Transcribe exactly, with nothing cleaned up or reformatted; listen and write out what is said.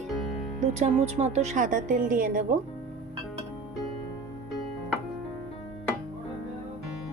দু চামচ মতো সাদা তেল দিয়ে দেব।